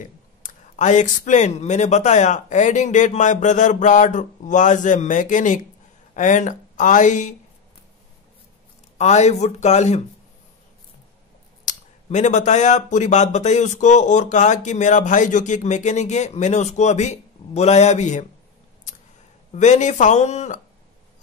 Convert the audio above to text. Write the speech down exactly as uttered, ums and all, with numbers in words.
I explained, मैंने बताया, adding that my brother Brad was a mechanic and I I would call him. मैंने बताया, पूरी बात बताई उसको और कहा कि मेरा भाई जो कि एक मैकेनिक है, मैंने उसको अभी बुलाया भी है। When he found.